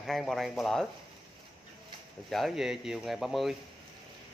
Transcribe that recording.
Hai bò này bò lỡ. Rồi trở về chiều ngày 30.